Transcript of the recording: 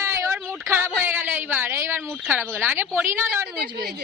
এই, ওর মুড খারাপ হয়ে গেল এইবার, এইবার মুড খারাপ হয়ে গেল। আগে পড়ি না, ধর মুছবে।